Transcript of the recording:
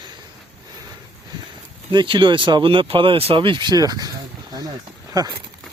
Ne kilo hesabı ne para hesabı, hiçbir şey yok. Aynen.